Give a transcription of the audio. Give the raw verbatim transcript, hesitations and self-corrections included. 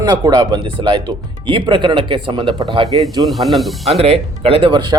ಕೂಡ ಬಂಧಿಸಲಾಯಿತು. ಈ ಪ್ರಕರಣಕ್ಕೆ ಸಂಬಂಧಪಟ್ಟ ಹಾಗೆ ಜೂನ್ ಹನ್ನೊಂದು, ಅಂದ್ರೆ ಕಳೆದ ವರ್ಷ.